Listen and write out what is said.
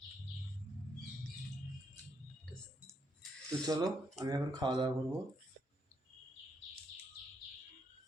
তো চলো, আমি এখন খাওয়া দাওয়া করবো।